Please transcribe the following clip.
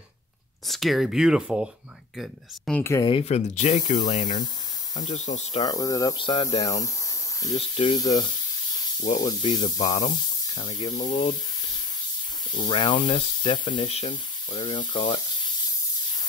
Scary beautiful. My goodness. Okay, for the Jack-O-Lantern, I'm just going to start with it upside down and just do the what would be the bottom. Kind of give them a little roundness, definition, whatever you want to call it.